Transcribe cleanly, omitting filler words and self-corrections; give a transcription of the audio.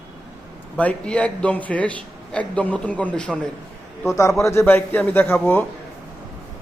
বাইকটি একদম ফ্রেশ, একদম নতুন কন্ডিশনের। তো তারপরে যে বাইকটি আমি দেখাবো।